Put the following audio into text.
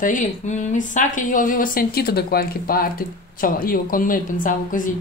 Mi sa che io avevo sentito da qualche parte, cioè io con me pensavo così.